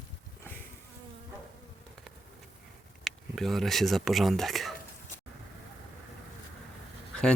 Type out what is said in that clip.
Biorę się za porządek.